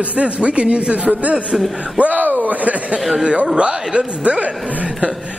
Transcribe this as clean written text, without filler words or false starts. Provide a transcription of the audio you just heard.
This, we can use this for this, and whoa, all right, let's do it.